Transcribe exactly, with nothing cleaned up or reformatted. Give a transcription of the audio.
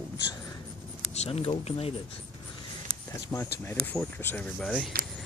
Sun Gold tomatoes. That's my tomato fortress, everybody.